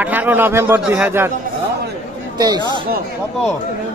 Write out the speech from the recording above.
18 November 2023। কত?